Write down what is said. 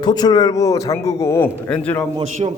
토출 밸브 잠그고 엔진 한번 시험.